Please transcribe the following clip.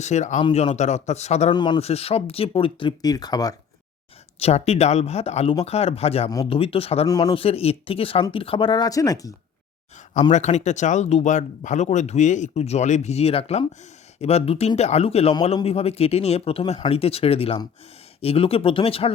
দেশের আমজনতার অর্থাৎ সাধারণ মানুষের সবচেয়ে পরিতৃপ্তির খাবার। চারটি ডাল ভাত, আলু মাখা আর ভাজা, মধ্যবিত্ত সাধারণ মানুষের এর থেকে শান্তির খাবার আর আছে নাকি? আমরা খানিকটা চাল দুবার ভালো করে ধুয়ে একটু জলে ভিজিয়ে রাখলাম। এবার দু তিনটে আলুকে লম্বালম্বিভাবে কেটে নিয়ে প্রথমে হাঁড়িতে ছেড়ে দিলাম। এগুলোকে প্রথমে ছাড়লাম।